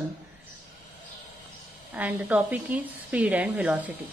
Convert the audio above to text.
And the topic is speed and velocity.